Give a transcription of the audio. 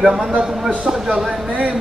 Ha mandato un messaggio all'ANM.